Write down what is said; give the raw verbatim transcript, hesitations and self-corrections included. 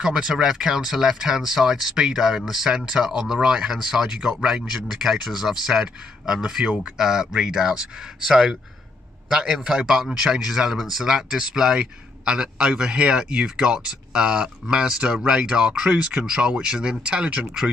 Tachometer, rev counter left hand side, speedo in the centre. On the right hand side you've got range indicator, as I've said, and the fuel uh, readouts. So that info button changes elements of that display. And over here you've got uh, Mazda Radar Cruise Control, which is an intelligent cruise